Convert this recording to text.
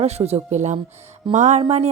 সুযোগ পেলাম। মা আর মানে।